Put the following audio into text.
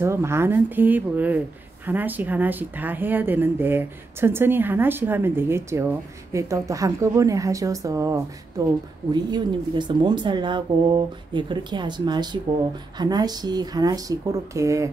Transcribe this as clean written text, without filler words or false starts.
저 많은 테이프를 하나씩 하나씩 다 해야 되는데 천천히 하나씩 하면 되겠죠. 예, 또 한꺼번에 하셔서 또 우리 이웃님들께서 몸살 나고, 예, 그렇게 하지 마시고 하나씩 하나씩 그렇게.